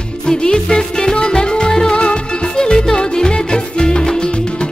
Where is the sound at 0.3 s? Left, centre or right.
Left.